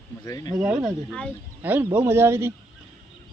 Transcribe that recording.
મજા આવી ને આજે? આવી ને, બહુ મજા આવી હતી.